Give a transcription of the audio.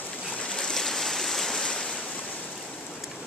(no speech)